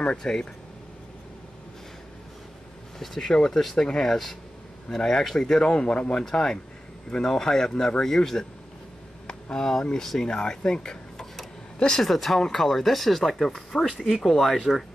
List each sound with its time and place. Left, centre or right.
0.0 s speech: left
3.0 s speech: centre
4.0 s speech: centre; by 6.1 s left
6.1 s speech: centre
12.0 s speech: centre